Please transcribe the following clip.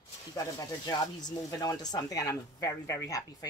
He got a better job. He's moving on to something, and I'm very, very happy for